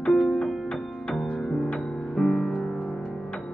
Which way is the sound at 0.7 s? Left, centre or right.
Centre.